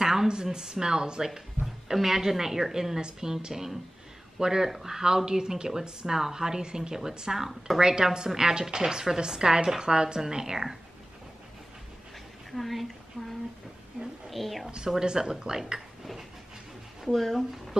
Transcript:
Sounds and smells, like imagine that you're in this painting. How do you think it would smell? How do you think it would sound? Write down some adjectives for the sky, the clouds, and the air. Sky, clouds, and air. So what does it look like? Blue.